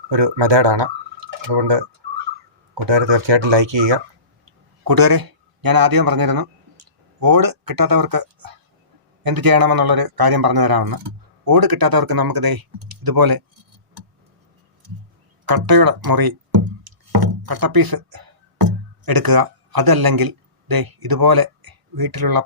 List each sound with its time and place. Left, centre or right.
0.1 s speech: right
2.8 s speech: right
4.8 s speech: right
15.4 s speech: right
16.8 s music: right